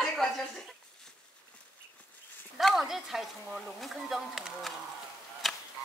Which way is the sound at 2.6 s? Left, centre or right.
Centre.